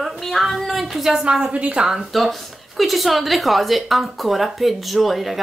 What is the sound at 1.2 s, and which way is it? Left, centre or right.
Speech, right.